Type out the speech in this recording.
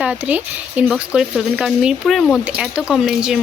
তাড়াতাড়ি ইনবক্স করে ফেলবেন, কারণ মিরপুরের মধ্যে এত কম রেঞ্জের।